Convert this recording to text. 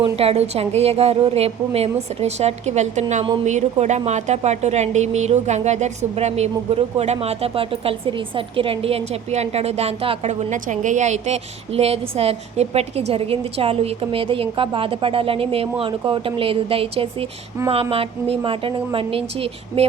ఉంటాడు. చెంగయ్య గారు, రేపు మేము రిసార్ట్కి వెళ్తున్నాము, మీరు కూడా మాతో పాటు రండి. మీరు గంగాధర్, సుబ్ర మీ ముగ్గురు కూడా మాతో పాటు కలిసి రిసార్ట్కి రండి అని చెప్పి అంటాడు. దాంతో అక్కడ ఉన్న చెంగయ్య అయితే, లేదు సార్, ఇప్పటికీ జరిగింది చాలు, ఇక మీద ఇంకా బాధపడాలని మేము అనుకోవటం లేదు. దయచేసి మీ మాటను మన్నించి మీ